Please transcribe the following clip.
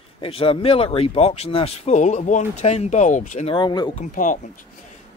It's a military box and that's full of 110 bulbs in their own little compartments.